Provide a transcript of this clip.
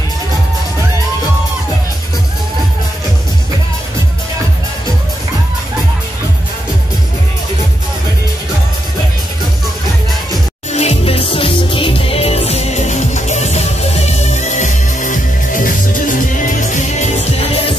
So keep dancing. So just dance, dance, dance.